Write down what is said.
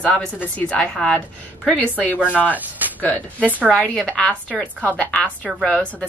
Obviously the seeds I had previously were not good. This variety of aster, it's called the Asterope. So this